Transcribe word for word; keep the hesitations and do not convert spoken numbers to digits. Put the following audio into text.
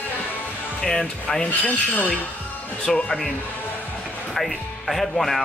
And I intentionally, so I mean, I, I had one hour.